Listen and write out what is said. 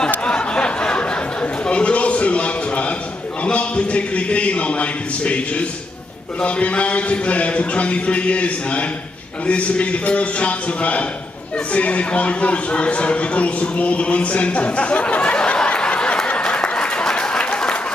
I would also like to add, I'm not particularly keen on making speeches, but I've been married to Claire for 23 years now, and this will be the first chance I've had at seeing if my voice works over the course of more than one sentence.